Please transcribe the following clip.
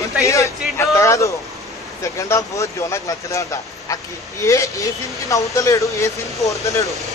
అట్లా కాదు, second half జోనాకు నచ్చలేదంట. ఏ scene కి నవ్వుతలేడు, ఏ సీన్ కి ఓడతలేడు.